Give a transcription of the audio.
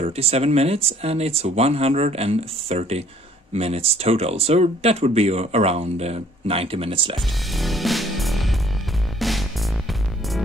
37 minutes, and it's 130 minutes total. So that would be around 90 minutes left.